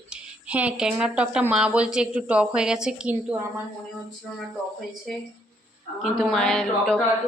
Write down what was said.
হ্যাঁ, ক্যাংলার টকটা মা বলছে একটু টক হয়ে গেছে, কিন্তু আমার মনে হচ্ছিল না টক হয়েছে, কিন্তু মায়ের টক।